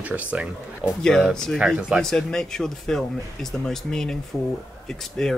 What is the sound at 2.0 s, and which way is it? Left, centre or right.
Speech, centre.